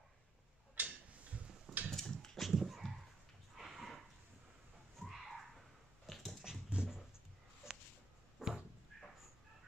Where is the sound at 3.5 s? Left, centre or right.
Centre.